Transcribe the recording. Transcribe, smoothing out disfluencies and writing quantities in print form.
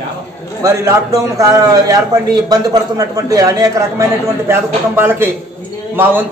మరి లాక్డౌన్ ఏర్పడి ఇబ్బంది పడుతున్నటువంటి అనేక రకమైనటువంటి పేద కుటుంబాలకి మా వంతు.